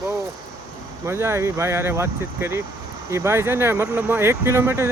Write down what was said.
બહુ મજા આવી ભાઈ હારે વાતચીત કરી. એ ભાઈ છે ને મતલબમાં 1 કિલોમીટર.